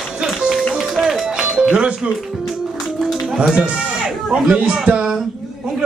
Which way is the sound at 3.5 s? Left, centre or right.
Right.